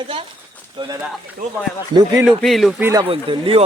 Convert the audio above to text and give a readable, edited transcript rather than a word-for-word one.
Luffy Luffy लुफीला बोलतो Leo.